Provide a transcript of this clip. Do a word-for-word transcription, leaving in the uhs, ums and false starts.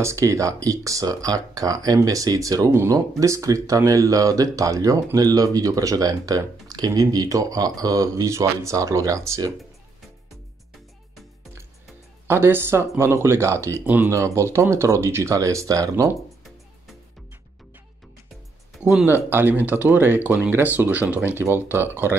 Scheda X H M sei zero uno descritta nel dettaglio nel video precedente, che vi invito a visualizzarlo, grazie. Ad essa vanno collegati un voltometro digitale esterno, un alimentatore con ingresso duecentoventi volt corrente.